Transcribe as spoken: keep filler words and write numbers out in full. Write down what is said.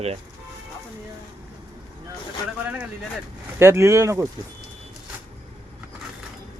सगळ्या. त्यात लिहिलेलं नको.